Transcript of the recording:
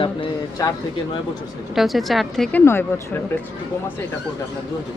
আপনি 4 থেকে 9 বছর সাইজ। এটা হচ্ছে 4 থেকে 9 বছর। এটা প্রাইস একটু কম আছে, এটা পড়বে আপনার 2000।